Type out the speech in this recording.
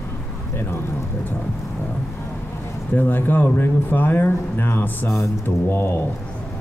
They don't know what they're talking about. They're like, oh, Ring of Fire? Nah, son, the wall.